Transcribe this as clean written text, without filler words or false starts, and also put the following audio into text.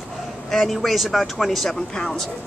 And he weighs about 27 pounds.